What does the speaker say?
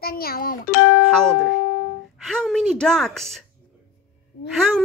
تانية يا ماما. حاضر. How many ducks? How